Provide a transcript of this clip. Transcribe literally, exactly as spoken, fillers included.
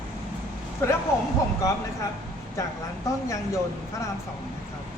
สวัสดีครับผมผมก๊อฟนะครับ จากร้านต้นยางยนต์พระรามสองนะครับ